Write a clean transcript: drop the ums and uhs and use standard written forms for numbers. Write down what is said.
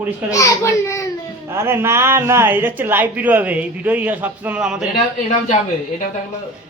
পরিষ্কার হয়ে গেছে। আরে না না, এটা হচ্ছে লাইভ ভিডিও হবে, এই ভিডিওই সবসময় আমাদের। এটাও যাবে, এটা থাকলে।